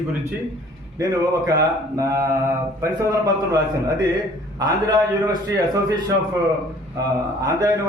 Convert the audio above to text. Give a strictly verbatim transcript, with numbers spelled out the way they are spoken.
గురించి నేను ఒక ఆ, పరిశోధన పత్రం రాశాను. అది Andhra university association of Andhra.